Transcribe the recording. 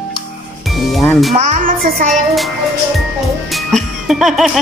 Ayan. Mama, masasayang yung kuryente.